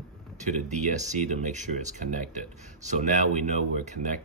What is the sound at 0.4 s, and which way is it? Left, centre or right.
Speech, right.